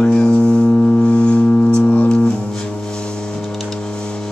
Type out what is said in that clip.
Again. That's odd.